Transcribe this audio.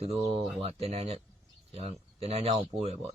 သူတို့ဟိုသင်တန်းကျောင်းကိုပို့တယ်ပေါ့။